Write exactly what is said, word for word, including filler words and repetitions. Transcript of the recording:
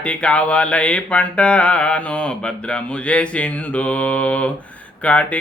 కావలై పంటను భద్రము చేసిండు. కాటి.